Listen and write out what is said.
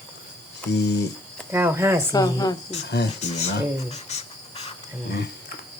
4 954 954 54เนาะ เออ นั่นล่ะ